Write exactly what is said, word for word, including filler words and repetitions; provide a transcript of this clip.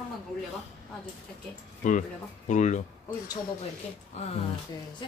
한번 올려봐. 하나, 둘, 셋 할게. 물. 올려봐. 물 올려. 거기서 접어봐 이렇게. 하나, 둘, 셋.